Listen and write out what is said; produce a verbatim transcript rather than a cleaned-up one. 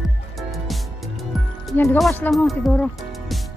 Yan, gawas lang mo siguro.